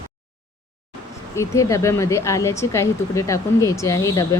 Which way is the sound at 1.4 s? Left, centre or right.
Centre.